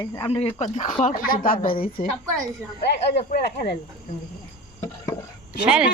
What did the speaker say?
আপনাকে কত দাঁত বেরিয়েছে। সব করে দিয়েছিলাম। ওই যে পুরো রাখা দিল। হ্যাঁ।